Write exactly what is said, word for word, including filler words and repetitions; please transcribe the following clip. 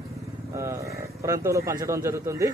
ఆ, ప్రాంతంలో పంచడం జరుగుతుంది.